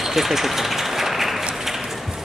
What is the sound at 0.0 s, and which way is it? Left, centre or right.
Run, centre.